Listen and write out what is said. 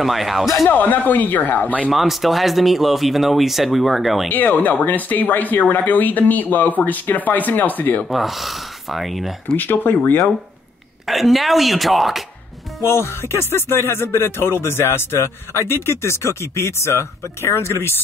to my house. No, I'm not going to your house. My mom still has the meatloaf, even though we said we weren't going. Ew, no, we're going to stay right here. We're not going to eat the meatloaf. We're just going to find something else to do. Ugh, fine. Can we still play Rio? Now you talk! Well, I guess this night hasn't been a total disaster. I did get this cookie pizza, but Karen's going to be